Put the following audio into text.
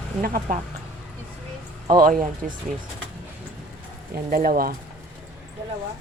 Nakapack. Cheese Whiz. Oo, yan, Cheez Whiz. Yan, dalawa. Dalawa.